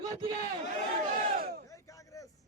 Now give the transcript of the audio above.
గుర్తుకే.